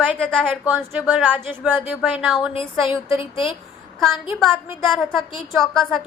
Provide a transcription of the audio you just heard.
તથા head constable Rajesh બળદેવભાઈ નાઓને સંયુક્ત રીતે ખાનગી બાતમીદાર થકી ચોક્કસ.